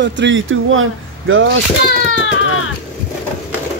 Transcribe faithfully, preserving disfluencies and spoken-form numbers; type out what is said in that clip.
Three, two, one, go! Yan.